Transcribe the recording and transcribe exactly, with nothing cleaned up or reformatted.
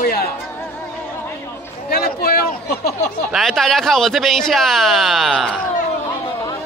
来，大家看我这边一下。